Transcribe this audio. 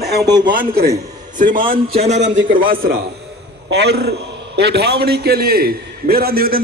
एवं बहुमान करें श्रीमान चैनाराम जी कड़वासरा। और ओढ़ावनी के लिए मेरा निवेदन।